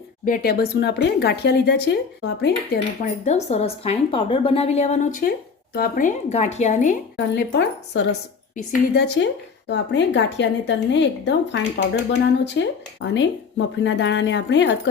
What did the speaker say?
2 tablespoon આપણે ગાંઠિયા લીધા છે. તો આપણે તેનો પણ એકદમ સરસ ફાઇન પાવડર બનાવી લેવાનો છે. તો આપણે ગાંઠિયાને તલને પણ સરસ પીસી લીધા છે. તો આપણે ગાંઠિયાને તલને એકદમ ફાઇન પાવડર બનાવવાનો છે અને મગફળીના દાણાને આપણે.